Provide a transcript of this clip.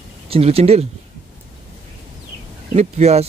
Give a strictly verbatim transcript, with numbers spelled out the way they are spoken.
Cindil-cindil. Ini biasa.